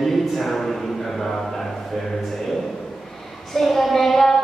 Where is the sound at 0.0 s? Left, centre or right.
Centre.